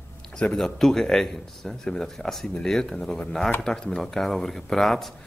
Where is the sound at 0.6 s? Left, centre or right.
Centre.